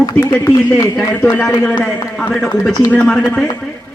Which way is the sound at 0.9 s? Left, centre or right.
Centre.